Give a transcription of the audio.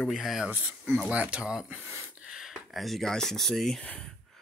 Here we have my laptop, as you guys can see.